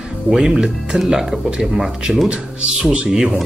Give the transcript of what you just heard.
ወይም ልትላቀቁት የማትችሉት ሱስ ይሁን።